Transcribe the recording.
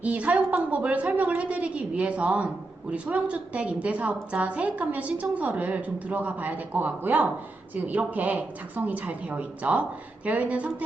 이 사용 방법을 설명을 해드리기 위해선 우리 소형주택 임대사업자 세액감면 신청서를 좀 들어가 봐야 될 것 같고요. 지금 이렇게 작성이 잘 되어 있죠. 되어 있는 상태.